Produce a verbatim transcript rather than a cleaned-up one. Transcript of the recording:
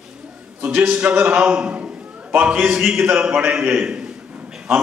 तो जिस कदर हम पाकीज़गी की तरफ बढ़ेंगे। हम।